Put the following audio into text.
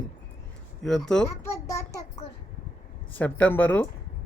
ಇವತ್ತು ಸೆಪ್ಟೆಂಬರು.